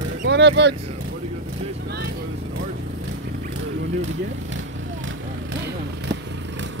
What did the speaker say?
Come on up, Arch. You want to do it again? All right, come on.